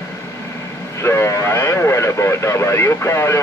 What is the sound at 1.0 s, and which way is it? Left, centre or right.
Speech, left.